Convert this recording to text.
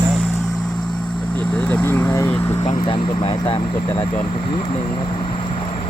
รถติดเดี๋ยวจะวิ่งให้ถูกต้องตามกฎหมายตามกฎจราจรสักนิดนึงครับผม